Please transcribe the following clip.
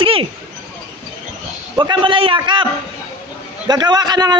Sige. Huwag kang panayakap. Gagawa ka ng